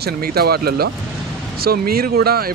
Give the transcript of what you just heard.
మిగతా వాటిల్లో. సో మీరు కూడా.